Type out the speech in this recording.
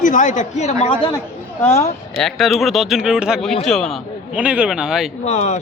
কি ভাই, এটা কি? এটা মাজা না? হ্যাঁ। একটার উপরে 10 জন করে উঠে থাকবো, কিচ্ছু হবে না, মনেই করবে না ভাই।